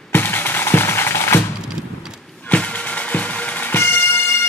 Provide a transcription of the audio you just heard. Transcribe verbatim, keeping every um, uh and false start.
(no speech)